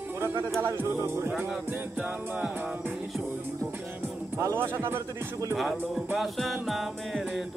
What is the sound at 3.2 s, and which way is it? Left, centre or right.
Music, right.